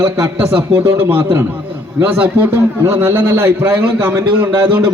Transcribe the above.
കട്ട സപ്പോർട്ട് കൊണ്ട് മാത്രമാണ്. നിങ്ങളെ സപ്പോർട്ടും നിങ്ങളെ നല്ല നല്ല അഭിപ്രായങ്ങളും കമന്റുകളും ഉണ്ടായതുകൊണ്ട്.